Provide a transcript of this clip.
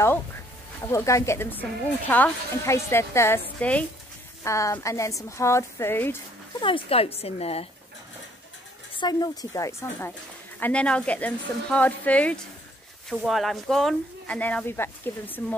I've got to go and get them some water in case they're thirsty, and then some hard food. Look at those goats in there. So naughty goats, aren't they? And then I'll get them some hard food for while I'm gone, and then I'll be back to give them some more.